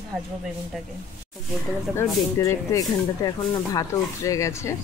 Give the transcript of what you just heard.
ভাজবো বেগুনটাকে। তো দেখতে দেখতে এখানটাতে এখন ভাতও উতরে গেছে।